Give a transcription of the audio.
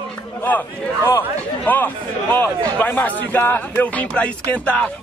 Ó, ó, ó, ó, vai mastigar, eu vim pra esquentar.